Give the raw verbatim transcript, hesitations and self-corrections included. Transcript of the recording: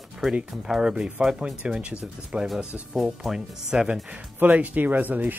Pretty comparably, five point two inches of display versus four point seven, full H D resolution.